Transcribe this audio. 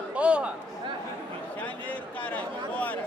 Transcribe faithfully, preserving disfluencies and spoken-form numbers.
Porra! Rio de Janeiro, caralho, vambora.